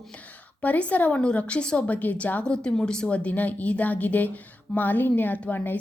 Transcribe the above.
ಪರಿಸರವನ್ನು ರಕ್ಷಿಸುವ ಬಗ್ಗೆ ಜಾಗೃತಿ ಮೂಡಿಸುವ ದಿನ ಇದಾಗಿದೆ. ಮಾಲಿನ್ಯ ಅಥವಾ.